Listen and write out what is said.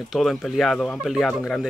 Todos han peleado en grandes.